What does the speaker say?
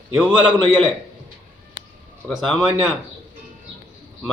ఎవ్వలకు నొయ్యలే. ఒక సామాన్య.